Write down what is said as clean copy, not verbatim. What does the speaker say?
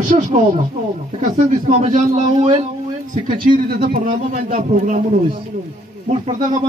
کوشش کوم لکه څنګه چې ماما جان لا وویل چې که چیرې د ده پر نامه باندې دا پروګرامونه وشي، موږ پر دغه.